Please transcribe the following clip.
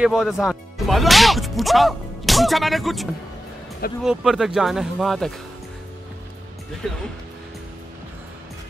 ये बहुत आसान। मैंने कुछ पूछा मैंने कुछ। अभी वो ऊपर तक जाना है, वहां तक।